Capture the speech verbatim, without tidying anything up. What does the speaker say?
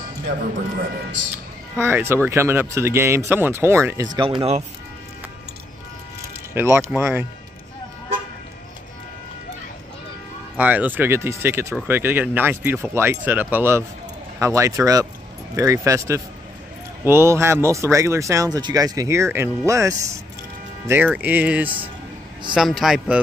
Never regret it. All right, so we're coming up to the game. Someone's horn is going off. They locked mine. All right, let's go get these tickets real quick. They got a nice, beautiful light set up. I love how lights are up. Very festive. We'll have most of the regular sounds that you guys can hear unless there is some type of